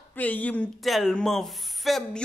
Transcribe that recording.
Peyi m tèlman fèb.